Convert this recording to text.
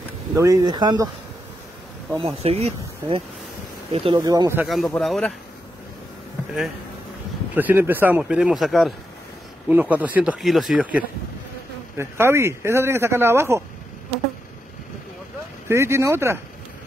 Lo voy a ir dejando. Vamos a seguir, ¿eh? Esto es lo que vamos sacando por ahora. Recién empezamos, esperemos sacar unos 400 kilos si Dios quiere. Javi, esa tiene que sacarla de abajo. Sí, tiene otra.